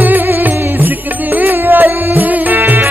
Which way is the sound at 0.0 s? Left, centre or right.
Right.